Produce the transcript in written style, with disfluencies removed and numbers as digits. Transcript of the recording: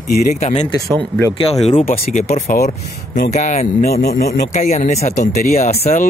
Y directamente son bloqueados del grupo, así que por favor no caigan en esa tontería de hacerlo.